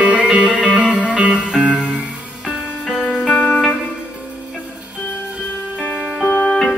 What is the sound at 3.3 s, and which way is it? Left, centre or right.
Music, left.